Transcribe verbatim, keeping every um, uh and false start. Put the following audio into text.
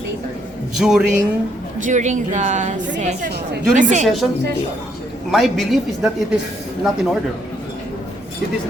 During During the session. During the Kasi- session, my belief is that it is not in order. It is.